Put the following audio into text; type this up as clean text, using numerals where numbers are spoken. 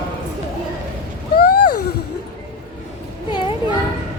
പേടിയാ.